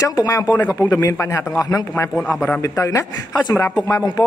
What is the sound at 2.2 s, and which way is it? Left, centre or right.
Speech, centre.